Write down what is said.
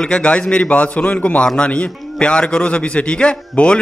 क्या गाइस मेरी बात सुनो, इनको मारना नहीं है, प्यार करो सभी से, ठीक है? बोल।